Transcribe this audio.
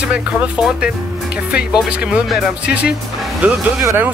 Simpelthen kommet foran den café, hvor vi skal møde Madame Sisi. Ved vi, hvordan hun